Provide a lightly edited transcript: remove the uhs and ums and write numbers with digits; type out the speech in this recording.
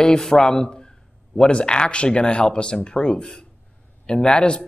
From what is actually going to help us improve. And that is